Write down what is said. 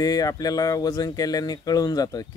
ते आपल्याला वजन केल्याने कळून जातं.